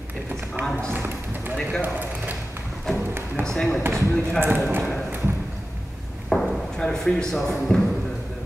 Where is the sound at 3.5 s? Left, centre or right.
Centre.